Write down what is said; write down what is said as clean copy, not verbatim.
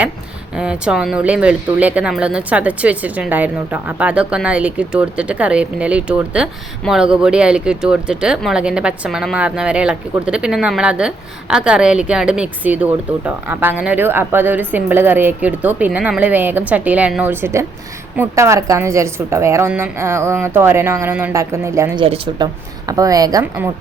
ചുവന്നുള്ളിയും വെളുത്തുള്ളിയൊക്കെ നമ്മളൊന്ന് ചതച്ച് വെച്ചിട്ടുണ്ടായിരുന്നു കേട്ടോ. അപ്പോൾ അതൊക്കെ ഒന്ന് അതിലേക്ക് ഇട്ട് കൊടുത്തിട്ട് കറിവേപ്പിന്റെ ഇല ഇട്ട് കൊടുത്ത് മുളക് പൊടി അതിലേക്ക് ഇട്ട് കൊടുത്തിട്ട് മുളകിന്റെ പച്ചമണം മാറുന്ന വരെ ഇളക്കി കൊടുത്തിട്ട് പിന്നെ നമ്മളത് ആ കറി അതിലേക്ക് അങ്ങോട്ട് മിക്സ് ചെയ്ത് കൊടുത്തു കേട്ടോ. അപ്പോൾ അങ്ങനെ അതൊരു സിമ്പിൾ കറിയാക്കി എടുത്തു. പിന്നെ നമ്മൾ വേഗം ചട്ടിയിൽ എണ്ണ ഒഴിച്ചിട്ട് മുട്ട വറക്കാമെന്ന് വിചാരിച്ചു കേട്ടോ. വേറെ ഒന്നും തോരനോ അങ്ങനെ ഒന്നും ഉണ്ടാക്കുന്നില്ല എന്ന് വിചാരിച്ചു കേട്ടോ. അപ്പോൾ വേഗം മുട്ട